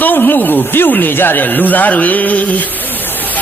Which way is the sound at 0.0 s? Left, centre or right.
Left.